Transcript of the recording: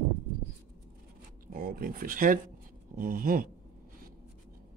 All green fish head.